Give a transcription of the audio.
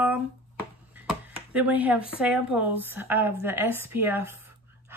Then we have samples of the SPF.